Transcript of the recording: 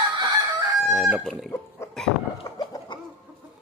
என்ன பண்ணீங்க?